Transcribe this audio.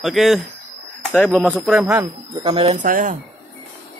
Oke, saya belum masuk frame, Han. Kamerain saya.